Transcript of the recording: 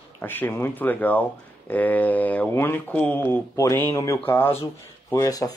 Achei muito legal. O único porém no meu caso foi essa.